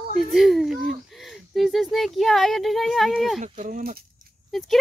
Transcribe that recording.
There's a snake. Yeah, ayo, ayo, ayo, ayo. Let's get.